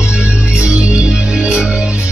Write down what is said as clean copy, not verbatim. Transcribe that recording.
(no speech)